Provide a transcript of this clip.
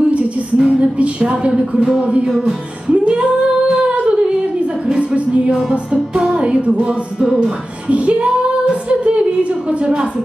Быть эти сны напечатаны кровью. Мне эту дверь не закрыть, сквозь нее поступает воздух. Если ты видел хоть раз.